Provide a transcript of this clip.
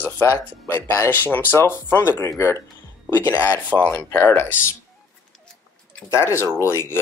Effect, by banishing himself from the graveyard, we can add Falling Paradise. That is a really good